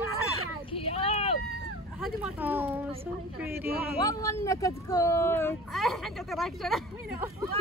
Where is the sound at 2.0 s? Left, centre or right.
Centre.